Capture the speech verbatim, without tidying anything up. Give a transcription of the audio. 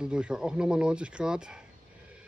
Durchgang auch nochmal neunzig Grad.